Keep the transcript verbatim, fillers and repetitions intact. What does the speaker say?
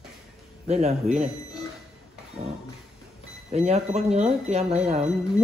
Đây là hủy này. Đó. Đây nhá, các bác nhớ cho em đây là.